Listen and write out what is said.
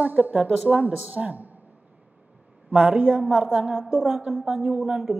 Saged dados landesan. Maria Marta ngaturaken panyuwunan.